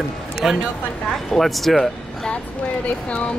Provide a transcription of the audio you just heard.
Do you want to know a fun fact? Let's do it. That's where they filmed.